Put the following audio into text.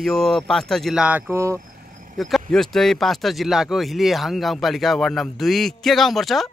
यो पाँचथर जिल्लाको यो चाहिँ पाँचथर जिल्लाको हिलिहाङ गाउँपालिका वार्ड नम्बर 2 के गाउँ पर्छ?